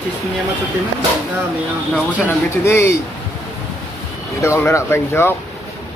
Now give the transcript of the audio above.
Namo sa nang dei. Ito ang nara bangjok.